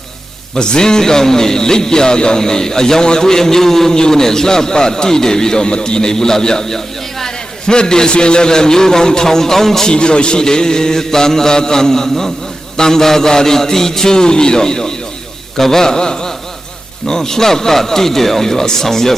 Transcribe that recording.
ပဇင်းကောင်တွေလိပ်ပြာကောင်တွေအရောင်အသွေးအမျိုးမျိုးနဲ့လှပတည်တယ်ပြီးတော့မတည်နိုင်ဘူးလားဗျ။ ငှက်တွေဆိုရင်လည်းပဲမျိုးပေါင်းထောင်သောင်းချီပြီးတော့ရှိတယ်။တန်သာတန်နော်တန်သာသာတွေတီချူပြီးတော့ကမ္ဘာနော်လှပတည်တယ်အောင်သူကဆောင်ရွက်။